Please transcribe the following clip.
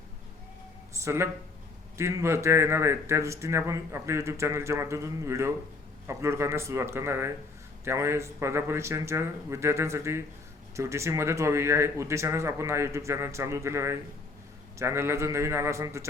सलग तीन भरत्या येणार आहेत, त्या दृष्टीने आपण आपल्या यूट्यूब चॅनलच्या माध्यमातून व्हिडिओ अपलोड करण्यास सुरुवात करणार आहे. त्यामुळे स्पर्धा परीक्षांच्या विद्यार्थ्यांसाठी छोटीशी मदत व्हावी या उद्देशानेच आपण हा यूट्यूब चॅनल चालू केलेला आहे. चॅनलला जर नवीन आला असेल तर.